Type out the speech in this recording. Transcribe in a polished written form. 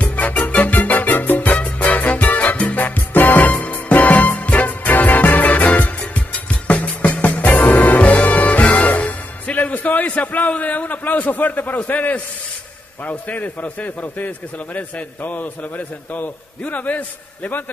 Si les gustó, ahí se aplaude. Un aplauso fuerte para ustedes. Para ustedes, para ustedes, para ustedes que se lo merecen todo, se lo merecen todo. De una vez, levanten.